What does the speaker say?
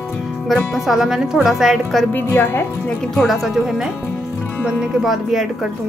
गरम मसाला मैंने थोड़ा सा ऐड कर भी दिया है, लेकिन थोड़ा सा जो है मैं बनने के बाद भी ऐड कर दूँगी।